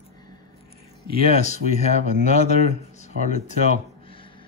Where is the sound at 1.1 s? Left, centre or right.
Centre.